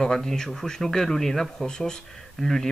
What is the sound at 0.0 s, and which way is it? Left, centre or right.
Speech, centre.